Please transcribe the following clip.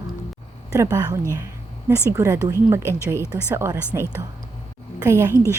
Trabaho niya na siguraduhin mag-enjoy ito sa oras na ito. Kaya hindi